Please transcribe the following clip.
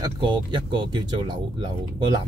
一個一個叫做劉個男。